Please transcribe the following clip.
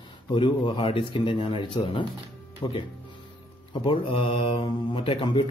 ഒരു ഹാർഡ് ഡിസ്കിന്റെ ഞാൻ അഴിച്ചതാണ്. ഓക്കെ, അപ്പോൾ മറ്റേ കമ്പ്യൂട്ടർ.